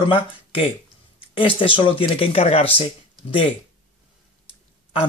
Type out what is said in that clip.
Forma que este solo tiene que encargarse de